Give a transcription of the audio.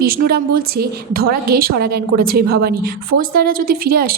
বিষ্ণুরাম বলছে, ধরাকে সরাজ্ঞান করেছে ওই ভবানী, ফৌজদাররা যদি ফিরে আসে।